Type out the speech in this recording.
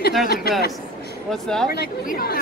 They're the best. What's that? We're like, we don't.